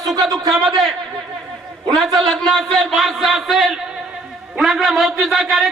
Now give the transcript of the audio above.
सुखदुःखामध्ये कुणाचं लग्न असेल, बारसं असेल, कुणाकडे मौतीचा कार्यक्रम.